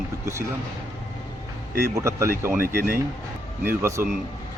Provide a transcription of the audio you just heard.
সম্পৃক্ত ছিলাম। এই ভোটার তালিকা অনেকে নেই। নির্বাচন।